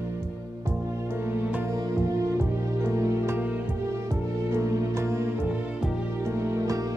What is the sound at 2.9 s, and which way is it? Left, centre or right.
Music, right.